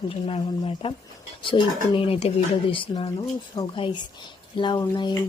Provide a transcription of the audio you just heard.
ఉంటున్నాను అనమాట. సో ఇప్పుడు నేనైతే వీడియో తీస్తున్నాను. సో గైస్, ఎలా ఉన్నాయి?